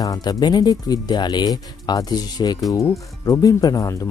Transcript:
ශාන්ත බෙනඩික්ට් විද්‍යාලයේ ආදි ශිෂ්‍යයෙකු වූ රොබින් ප්‍රනාන්දු.